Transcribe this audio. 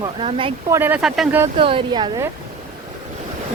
நான் மைக் போடுற சத்தம் கேட்க தெரியாது.